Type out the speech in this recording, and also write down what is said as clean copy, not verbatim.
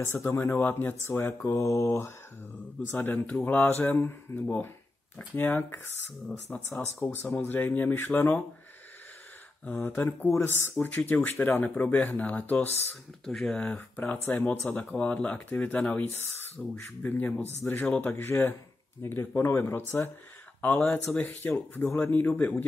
Se to jmenovat něco jako Za den truhlářem, nebo tak nějak, s nadsázkou samozřejmě myšleno. Ten kurz určitě už teda neproběhne letos, protože práce je moc a takováhle aktivita navíc už by mě moc zdrželo, takže někdy po novém roce. Ale co bych chtěl v dohledné době udělat,